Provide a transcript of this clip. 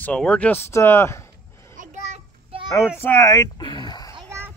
So we're just outside.